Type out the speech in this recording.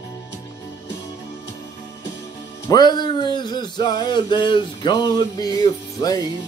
Where there is a desire, there's gonna be a flame.